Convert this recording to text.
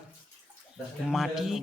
মাটি।